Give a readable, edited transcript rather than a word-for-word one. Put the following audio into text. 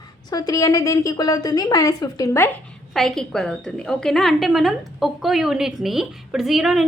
So 3 అనేది దేనికి equal అవుతుంది? -15/5కి ఈక్వల్ అవుతుంది. ఓకేనా? అంటే మనం ఒక్కో యూనిట్ని ఇప్పుడు 0 నుంచి